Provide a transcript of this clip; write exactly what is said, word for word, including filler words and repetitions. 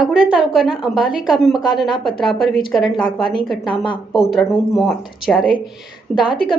વાઘોડિયા તાલુકાના અંબાલી ગામે મકાનના પતરા પર વીજ કરંટ લાગવાની ઘટનામાં પૌત્રનું મોત, જ્યારે દાદી.